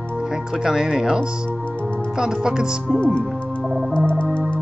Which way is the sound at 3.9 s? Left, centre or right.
Left.